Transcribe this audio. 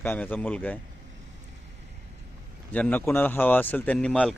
काम्याचा मुलगा आहे. ज्यांना कोणाला हवा असेल त्यांनी मालक.